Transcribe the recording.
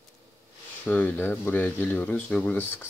Şöyle buraya geliyoruz ve burada sıkı.